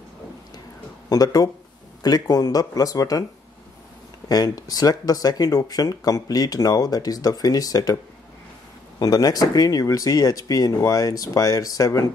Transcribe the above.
On the top, click on the plus button and select the second option, complete now, that is the finish setup. On the next screen you will see HP Envy Inspire 7